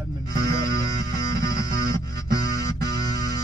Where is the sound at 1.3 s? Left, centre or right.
Right.